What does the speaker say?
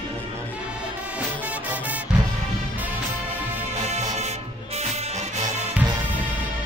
(no speech)